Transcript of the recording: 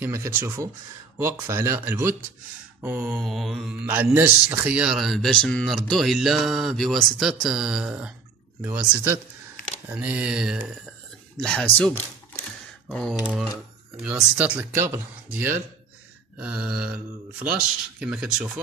كما كتشوفوا وقف على ال boot، وما عندناش الخيار باش نردوه الا بواسطة يعني الحاسوب وبواسطة الكابل ديال الفلاش كما كتشوفوا.